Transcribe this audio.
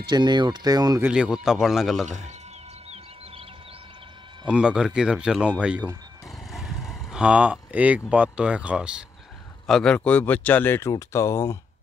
बच्चे नहीं उठते उनके लिए कुत्ता पालना गलत है। अब मैं घर की तरफ चल रहा हूँ भाइयों। हाँ, एक बात तो है ख़ास, अगर कोई बच्चा लेट उठता हो।